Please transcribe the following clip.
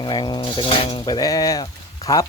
แรงแรงไปแล้วครับ